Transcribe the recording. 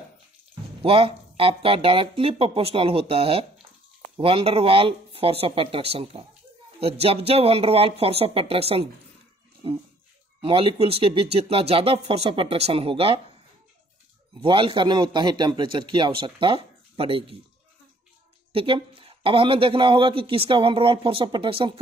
वह आपका directly proportional होता है van der Waals force of attraction का। तो जब जब van der Waals force of attraction molecules के बीच जितना ज्यादा force of attraction होगा, बॉयल करने में उतना ही टेम्परेचर की आवश्यकता पड़ेगी। ठीक है, अब हमें देखना होगा कि किसका van der Waals force of attraction।